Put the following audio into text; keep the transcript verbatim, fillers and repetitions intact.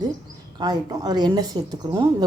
காயட்டும். அதில் எண்ணெய் சேர்த்துக்குருவோம். இந்த.